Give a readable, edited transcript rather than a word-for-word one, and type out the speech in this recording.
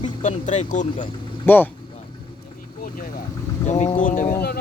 ปันไตรโกนก่อน บ่ จะมีโกนใช่ป่ะ จะมีโกนได้ไหม